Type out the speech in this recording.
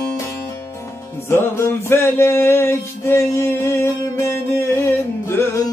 Zalim felek değirmenin.